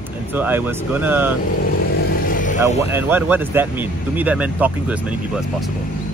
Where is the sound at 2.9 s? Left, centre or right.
Centre.